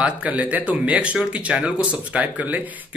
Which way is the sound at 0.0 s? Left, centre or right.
Right.